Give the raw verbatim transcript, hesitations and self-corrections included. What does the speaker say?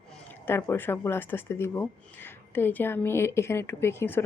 তারপরে সবগুলো আস্তে আস্তে দিব। তো এই যে আমি এখানে একটু বেকিং সোডা।